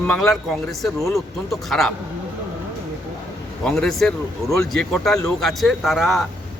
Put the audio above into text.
বাংলার কংগ্রেসের রোল অত্যন্ত খারাপ। কংগ্রেসের রোল যে কটা লোক আছে তারা